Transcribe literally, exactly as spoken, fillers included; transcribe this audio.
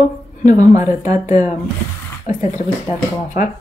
Nu v-am arătat, astea trebuie să le aruncăm afară.